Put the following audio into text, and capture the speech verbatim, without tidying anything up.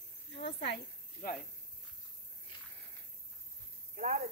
Eu vou sair. Vai. Clara.